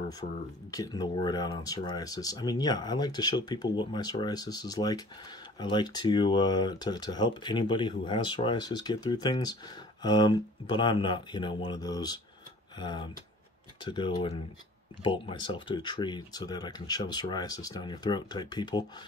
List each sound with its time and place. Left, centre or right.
0.7 s speech: centre